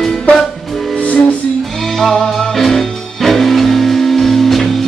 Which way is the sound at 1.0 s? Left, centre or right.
Left.